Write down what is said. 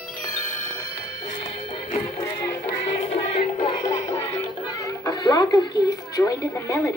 A flock of geese joined in the melody.